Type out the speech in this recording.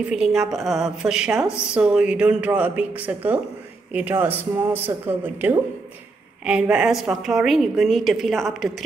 Filling up a first shell, so you don't draw a big circle, you draw a small circle will do. And whereas for chlorine, you're going to need to fill up to